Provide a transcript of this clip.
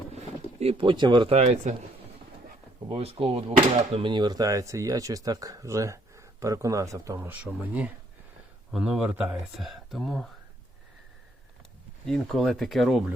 І потім вертається. Обов'язково двократно мені вертається. Я щось так вже переконався в тому, що мені воно вертається. Тому інколи таке роблю.